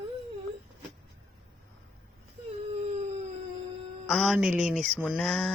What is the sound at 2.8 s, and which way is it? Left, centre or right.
Howl, right.